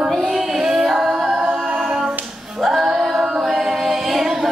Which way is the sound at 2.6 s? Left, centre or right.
Centre.